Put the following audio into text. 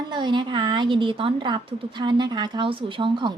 เลยนะคะ ยินดีต้อนรับทุกๆท่านนะคะ เข้าสู่ช่องของ